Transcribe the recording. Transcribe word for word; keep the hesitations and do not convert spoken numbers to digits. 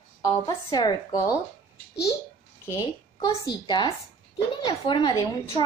of a circle y qué cositas tienen la forma de un.